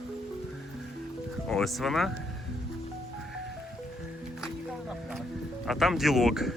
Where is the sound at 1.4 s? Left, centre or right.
Centre.